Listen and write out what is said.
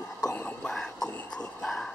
Con Long Ba cùng Phước La.